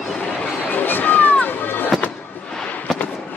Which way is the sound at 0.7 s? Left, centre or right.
Left.